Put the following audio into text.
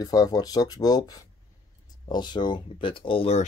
5 watt Soxx bulb, also a bit older,